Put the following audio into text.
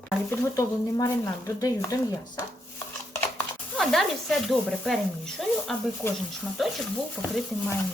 Далі підготовлений маринад додаю до м'яса. Ну, а далі все добре перемішую, аби кожен шматочок був покритий майонезом.